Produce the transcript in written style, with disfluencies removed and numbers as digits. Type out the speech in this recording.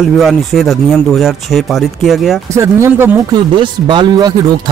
विवाह निषेध अधिनियम 2006 पारित किया गया। इस अधिनियम का मुख्य उद्देश्य बाल विवाह की रोकथाम।